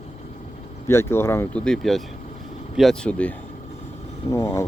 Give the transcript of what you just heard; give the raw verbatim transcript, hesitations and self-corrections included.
п'ять кілограмів туди, п'ять, п'ять сюди. Ну, а.